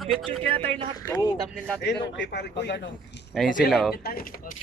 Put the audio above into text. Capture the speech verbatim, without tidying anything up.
Picture kaya tayo lahat. Oo. Thumbnail natin. Eh, no, kay pare ko. Pag ano. Ayun sila oh.